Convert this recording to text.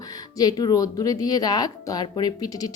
যে একটু রোদ্দুরে দিয়ে রাখ, তারপরে পিঠে টিটে।